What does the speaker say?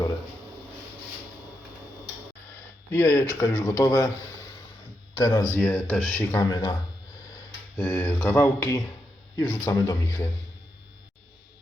Biorę. I jajeczka już gotowe. Teraz je też siekamy na kawałki i wrzucamy do michy.